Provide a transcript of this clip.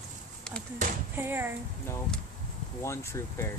A pear. No, one true pair.